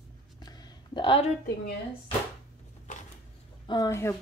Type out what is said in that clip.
The other thing is, I have